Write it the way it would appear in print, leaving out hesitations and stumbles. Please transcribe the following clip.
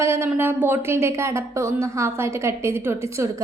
അത് നമ്മുടെ ബോട്ടിലിന്റെയൊക്കെ അടപ്പ് ഒന്ന് ഹാഫായിട്ട് കട്ട് ചെയ്തിട്ട് ഒട്ടിച്ചു കൊടുക്കുക.